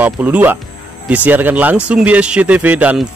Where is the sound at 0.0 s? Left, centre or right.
Centre.